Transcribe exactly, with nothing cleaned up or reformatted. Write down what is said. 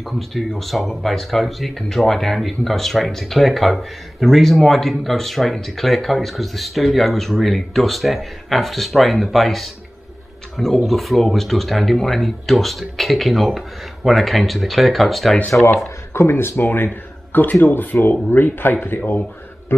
Come to do your solvent base coats, it can dry down, you can go straight into clear coat. The reason why I didn't go straight into clear coat is because the studio was really dusty. After spraying the base and all the floor was dusty, I didn't want any dust kicking up when I came to the clear coat stage. So I've come in this morning, gutted all the floor, repapered it all,